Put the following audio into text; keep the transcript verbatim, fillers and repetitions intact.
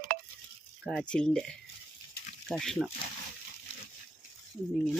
കാച്ചിലിന്റെ കഷ്ണം ഇങ്ങനെ.